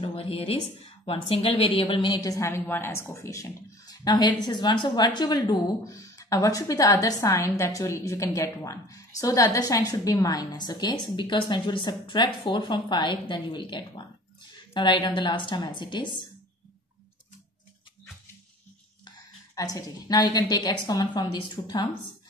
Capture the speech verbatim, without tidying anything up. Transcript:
Over here is one. Single variable mean it is having one as coefficient. Now here this is one. So what you will do, uh, what should be the other sign that you will, you can get one? So the other sign should be minus. Okay, so because when you will subtract four from five, then you will get one. Now write down the last term as it is. Now you can take x common from these two terms.